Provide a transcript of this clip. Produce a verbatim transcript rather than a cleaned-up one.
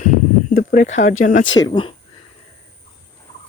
দুপুরে খাওয়ার জন্য ছিঁড়ব।